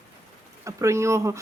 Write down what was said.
Про нього.